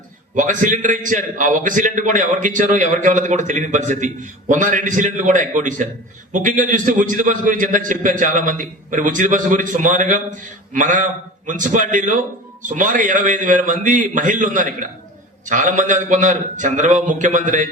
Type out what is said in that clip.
ఒక సిలిండర్ ఇచ్చారు. ఆ ఒక సిలిండర్ కూడా ఎవరికి ఇచ్చారో ఎవరికి ఇవ్వలేదు కూడా తెలియని పరిస్థితి. ఉన్న 2 సిలిండర్లు కూడా ఎగ్గొట్టేశారు. ముఖ్యంగా చూస్తే ఉచిత బస్సు గురించి ఎంత చెప్పారు చాలా మంది. మరి ఉచిత బస్సు గురించి సుమారుగా మన మున్సిపాలిటీలో సుమారుగా 25,000 మంది మహిళలు ఉన్నారు. ఇక్కడ చాలా మంది అనుకున్నారు చంద్రబాబు ముఖ్యమంత్రి.